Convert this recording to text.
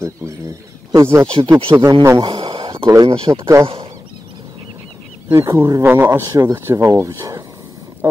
Później. Zobaczcie, tu przede mną kolejna siatka. I kurwa, no aż się odechciewa łowić.